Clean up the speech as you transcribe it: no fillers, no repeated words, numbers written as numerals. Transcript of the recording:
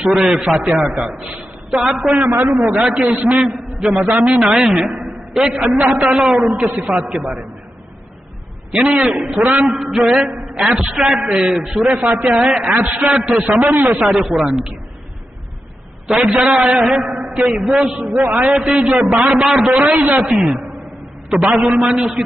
सूरह फातिहा का। तो आपको यह मालूम होगा कि इसमें जो मज़ामीन आए हैं, एक अल्लाह ताला और उनके सिफात के बारे में, यानी ये कुरान जो है एब्स्ट्रैक्ट, सूरह फातिहा है एब्स्ट्रैक्ट है, समरी है सारे कुरान की। तो एक जगह आया है कि वो आयतें जो बार बार दोहराई जाती हैं, तो बाज़ उलमा ने उसकी।